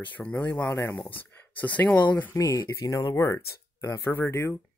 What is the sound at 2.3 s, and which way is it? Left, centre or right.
Speech, left.